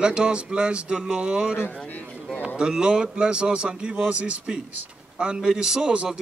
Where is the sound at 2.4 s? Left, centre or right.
Right.